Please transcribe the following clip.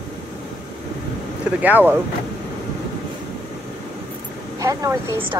To the gallows. Head northeast.